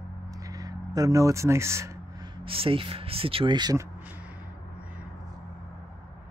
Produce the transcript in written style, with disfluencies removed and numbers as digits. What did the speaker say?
Let them know it's a nice, safe situation.